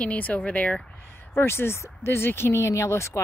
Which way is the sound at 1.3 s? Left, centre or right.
Left.